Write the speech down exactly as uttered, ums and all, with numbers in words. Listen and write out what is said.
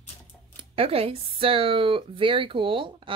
Okay, so very cool.